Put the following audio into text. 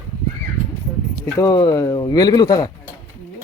तिथं वेलबिल होता का?